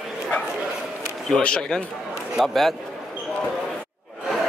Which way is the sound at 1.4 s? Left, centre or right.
Centre.